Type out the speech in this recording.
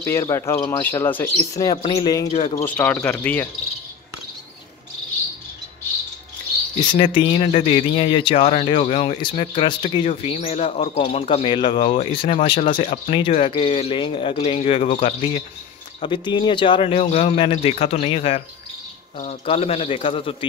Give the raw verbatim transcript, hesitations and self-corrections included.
Pair बैठा हुआ माशाल्लाह से, इसने अपनी लेइंग जो है कि वो स्टार्ट कर दी है। इसने तीन अंडे दे दिए हैं, ये चार अंडे हो गए होंगे। इसमें क्रस्ट की जो फीमेल है और कॉमन का मेल लगा हुआ है। इसने माशाल्लाह से अपनी जो है कि laying egg laying जो है कि वो कर दी है। अभी तीन या चार अंडे होंगे, मैंने देखा तो नहीं है, खैर आ, कल मैंने देखा था तो तीन।